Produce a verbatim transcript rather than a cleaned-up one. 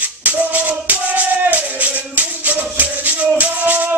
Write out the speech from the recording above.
No puede el mundo, señor.